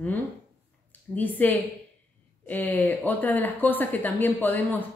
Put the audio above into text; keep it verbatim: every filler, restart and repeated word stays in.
¿Mm? Dice, eh, otra de las cosas que también podemos